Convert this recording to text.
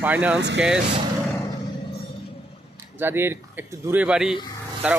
Finance, cash, যাদের একটু দূরে বাড়ি তারা।